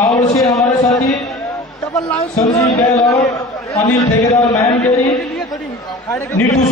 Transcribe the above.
और से हमारे साथी संजीव गहलोत, अनिल ठेकेदार महम डेयरी, नीटू।